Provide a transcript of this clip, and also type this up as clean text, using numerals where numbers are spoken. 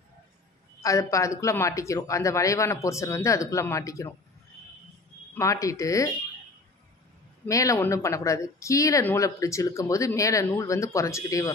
அதை இப்போ அதுக்குள்ளே மாட்டிக்கிறோம். அந்த வளைவான போர்ஷன் வந்து அதுக்குள்ளே மாட்டிக்கிறோம். மாட்டிட்டு மேலே ஒன்றும் பண்ணக்கூடாது. கீழே நூலை பிடிச்சி இழுக்கும்போது மேலே நூல் வந்து குறைஞ்சிக்கிட்டே வரும்.